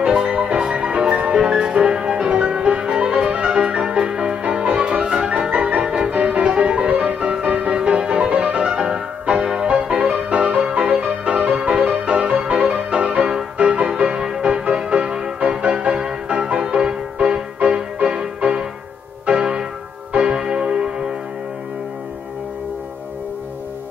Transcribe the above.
(no speech)